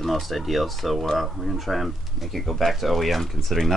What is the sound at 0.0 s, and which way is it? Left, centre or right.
Speech, centre.